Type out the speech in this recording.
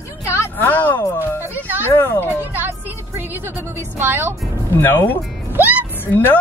You not seen, Ow, chill. Have you not seen the previews of the movie Smile? No. What? No.